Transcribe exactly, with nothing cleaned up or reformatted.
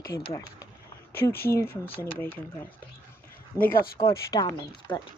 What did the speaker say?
Came first. Two teams from Sunnybrae came first. And they got scorched diamonds, but.